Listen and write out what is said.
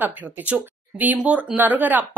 അഭ്യർത്ഥിച്ചു. വീമ്പൂർ, നറുകര,